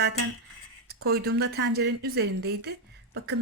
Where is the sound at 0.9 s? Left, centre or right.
Right.